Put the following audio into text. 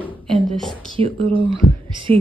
And this cute little